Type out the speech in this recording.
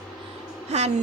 พัน